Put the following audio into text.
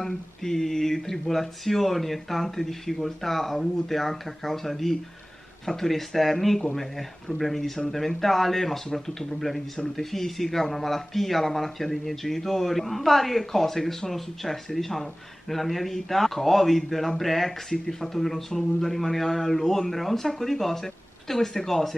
Tante tribolazioni e tante difficoltà avute anche a causa di fattori esterni come problemi di salute mentale, ma soprattutto problemi di salute fisica, una malattia, la malattia dei miei genitori, varie cose che sono successe, diciamo, nella mia vita, Covid, la Brexit, il fatto che non sono potuta rimanere a Londra, un sacco di cose. Tutte queste cose.